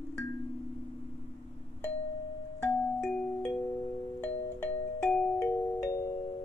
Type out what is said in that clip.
(no speech)